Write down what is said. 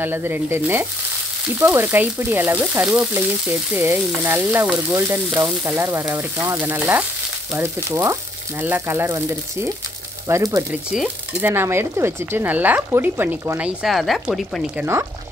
அல்லது 2ன்னு. இப்போ ஒரு கைப்பிடி அளவு கருவேப்பிலையும் சேர்த்து இந்த நல்லா ஒரு golden brown colour வர்ற வரைக்கும் அதை நல்லா வறுத்துக்குவோம். நல்லா கலர் வந்துருச்சு, வறுபட்டுருச்சு. இதை நாம் எடுத்து வச்சுட்டு நல்லா பொடி பண்ணிக்குவோம். நைஸாக அதை பொடி பண்ணிக்கணும்.